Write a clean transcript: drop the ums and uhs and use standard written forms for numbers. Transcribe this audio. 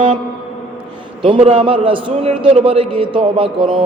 তোমরা আমার রাসূলের দরবারে গিয়ে তওবা করো।